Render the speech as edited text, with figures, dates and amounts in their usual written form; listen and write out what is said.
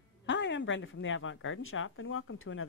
Hi, I'm Brenda from the Avant Garden Shop, and welcome to another